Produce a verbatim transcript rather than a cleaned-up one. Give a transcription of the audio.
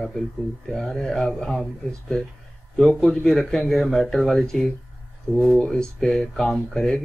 बिल्कुल तैयार है। अब हम इस पे जो कुछ भी रखेंगे मेटल वाली चीज़, तो वो इस पे काम करेगी।